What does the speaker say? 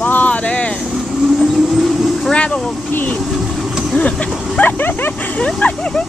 Body. Incredible feat.